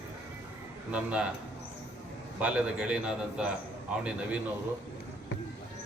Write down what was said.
ನನ್ನ ಬಾಲ್ಯದ ಗೆಳೆಯನಾದಂಥ ಆವಣಿ ನವೀನ್ ಅವರು.